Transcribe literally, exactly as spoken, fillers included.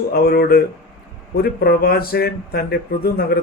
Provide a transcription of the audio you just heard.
അവരോട്, ഒരു പ്രവാചകൻ തന്റെ പിതൃനഗരത്തിൽ.